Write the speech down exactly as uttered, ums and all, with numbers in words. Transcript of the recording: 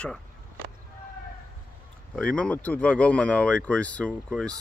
Pa imamo tu dva golmana ovaj, koji su, koji su.